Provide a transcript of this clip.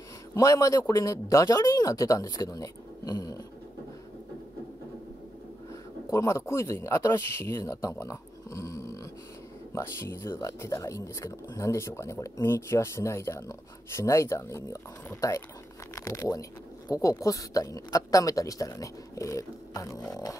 前までこれね、ダジャレになってたんですけどね。うん。これまたクイズに新しいシリーズになったのかな。うん。まあ、シーズーが出たらいいんですけど、何でしょうかね、これ。ミニチュアシュナイザーの意味は、答え。ここをね、ここをこすったり、温めたりしたらね、